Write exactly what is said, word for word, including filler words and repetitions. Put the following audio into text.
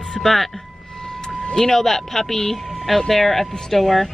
But you know that puppy out there at the store?